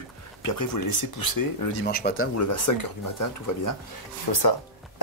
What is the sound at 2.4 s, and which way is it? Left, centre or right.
Speech, left.